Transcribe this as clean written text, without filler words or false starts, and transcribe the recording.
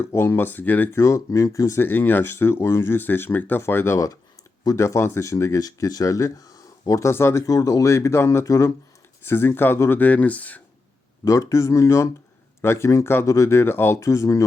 Olması gerekiyor. Mümkünse en yaşlı oyuncuyu seçmekte fayda var. Bu defans için de geçerli. Orta sahadaki orada olayı bir de anlatıyorum. Sizin kadro değeriniz 400 milyon. Rakibin kadro değeri 600 milyon.